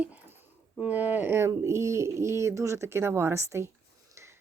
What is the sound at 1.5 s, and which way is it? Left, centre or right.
Speech, right.